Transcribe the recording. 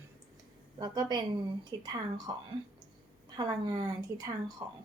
แล้วก็เป็นทิศทางของ พลังงานทิศทางของ